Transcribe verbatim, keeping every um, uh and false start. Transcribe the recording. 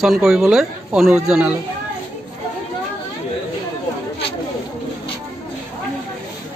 কৰিবলৈ অনুৰোধ জনালোঁ।